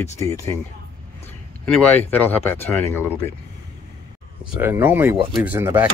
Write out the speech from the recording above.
Steer thing. Anyway, that'll help our turning a little bit. So normally what lives in the back